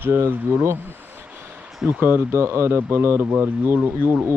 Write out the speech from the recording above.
Yolu. Yukarıda arabalar var. Yol.